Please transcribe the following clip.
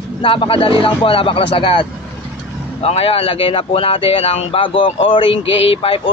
Napakadali lang po, nabaklas agad. O ngayon, lagay na po natin ang bagong O-ring KE5.